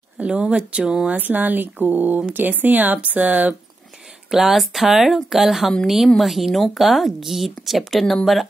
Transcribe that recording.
Hello बच्चों, अस्सलाम वालेकुम। कैसे हैं आप सब? क्लास थर्ड, कल हमने महीनों का गीत चैप्टर नंबर